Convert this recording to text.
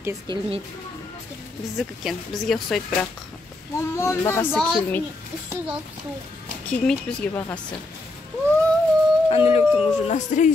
Кез келмейді. Біздікі екен, бізге ұқсайды, бірақ бағасы келмейді. 369. Келмейді бізге бағасы. Анулектің уже настроение.